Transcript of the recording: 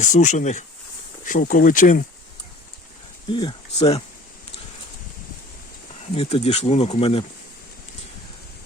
Сушених шовковичин. І все. І тоді шлунок у мене.